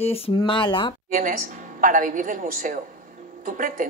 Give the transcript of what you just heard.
Es mala. Tienes para vivir del museo. ¿Tú pretendes?